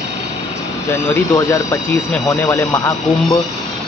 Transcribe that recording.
जनवरी 2025 में होने वाले महाकुंभ।